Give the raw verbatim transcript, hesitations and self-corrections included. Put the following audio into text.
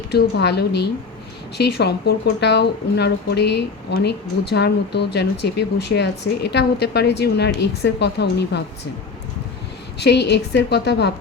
একটু ভালো নেই। সেই সম্পর্কটাও ওনার ওপরে অনেক বোঝার মতো যেন চেপে বসে আছে। এটা হতে পারে যে ওনার এক্সের কথা উনি ভাবছেন, সেই এক্সের কথা ভাব।